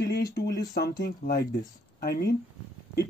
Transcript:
Tillage tool is something like this. I mean, it